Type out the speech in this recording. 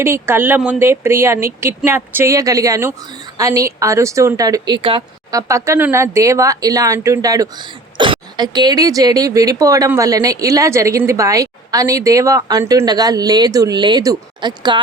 కళ్ళ ముందే ప్రియాని కిడ్నాప్ చేయగలిగాను అని అరుస్తూ ఉంటాడు. ఇక పక్కనున్న దేవ ఇలా అంటుంటాడు, కేడీ జేడీ విడిపోవడం వల్లనే ఇలా జరిగింది బాయ్ అని దేవ అంటుండగా, లేదు లేదు.